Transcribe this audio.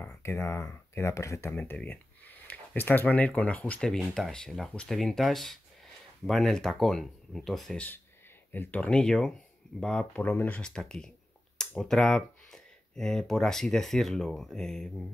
Queda perfectamente bien. Estas van a ir con ajuste vintage. El ajuste vintage va en el tacón, entonces el tornillo va por lo menos hasta aquí. Otra, por así decirlo,